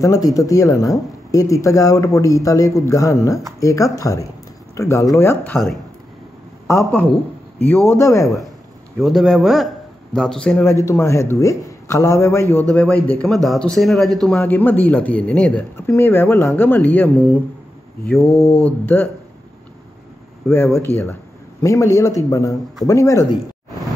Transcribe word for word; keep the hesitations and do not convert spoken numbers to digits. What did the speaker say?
එතන තිත තියලා නම් ඒ තිත ගාවට පොඩි ඊතලයකුත් ගහන්න, ඒකත් හරි. ඒතර ගල්ඔයත් හරි. ආපහු යෝධ වැව. යෝධ වැව ධාතුසේන රජතුමා හැදුවේ. කලා වැවයි යෝධ වැවයි දෙකම ධාතුසේන රජතුමාගෙන්ම දීලා තියෙන්නේ නේද? අපි මේ වැව ළඟම ලියමු යෝධ වැව කියලා. මෙහෙම ලියලා තිබ්බනම් ඔබ නිවැරදි.